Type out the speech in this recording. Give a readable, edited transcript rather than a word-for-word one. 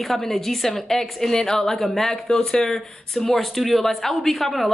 Copping a G7X and then like a mag filter, some more studio lights. I will be copping a lot.